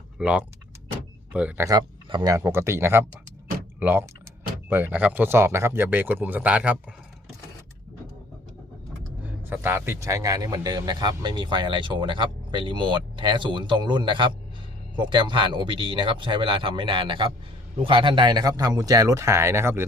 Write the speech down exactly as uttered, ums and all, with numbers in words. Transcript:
ล็อก เปิดนะครับทำงานปกตินะครับ ล็อก เปิดนะครับ ทดสอบนะครับ เหยียบเบรกกดปุ่มสตาร์ทครับ สตาร์ทติดใช้งานได้เหมือนเดิมนะครับ ไม่มีไฟอะไรโชว์นะครับ เป็นรีโมทแท้ศูนย์ตรงรุ่นนะครับ โปรแกรมผ่าน OBD นะครับ ใช้เวลาทำไม่นานนะครับ ลูกค้าท่านใดนะครับทำกุญแจรถหายนะครับ หรือ